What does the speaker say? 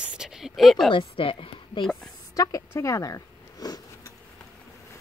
Propolised it. They stuck it together.